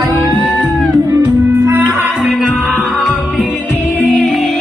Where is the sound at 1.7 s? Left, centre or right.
Right.